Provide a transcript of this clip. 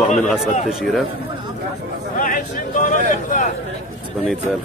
Min ɣas ɣa ttajira. Tban-ayi-d.